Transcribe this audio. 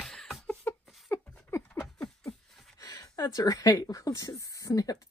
That's right. We'll just snip.